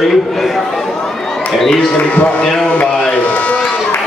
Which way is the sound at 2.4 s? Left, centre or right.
Centre.